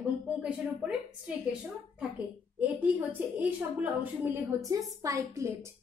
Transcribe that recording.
এবং পুংকেশরের উপরে স্ত্রীকেশর থাকে। এটি হচ্ছে এই সবগুলো অংশ মিলে হচ্ছে স্পাইকলেট।